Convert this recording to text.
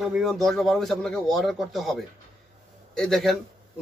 Minimum 10 বা 12 piece আপনাকে order করতে হবে। এই দেখেন।